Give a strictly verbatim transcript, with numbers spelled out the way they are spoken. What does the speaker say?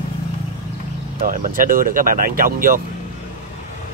Rồi mình sẽ đưa được cái bạc đạn trong vô.